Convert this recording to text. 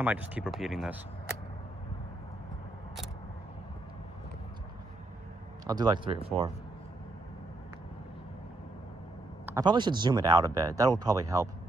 I might just keep repeating this. I'll do like 3 or 4. I probably should zoom it out a bit. That would probably help.